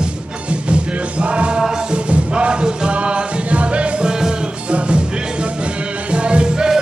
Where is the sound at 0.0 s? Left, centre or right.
Right.